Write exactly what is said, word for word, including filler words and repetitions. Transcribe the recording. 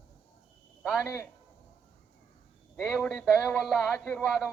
కానీ దేవుడి దయ వల్ల, ఆశీర్వాదం.